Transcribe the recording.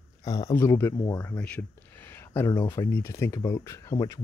A little bit more, and I don't know if I need to think about how much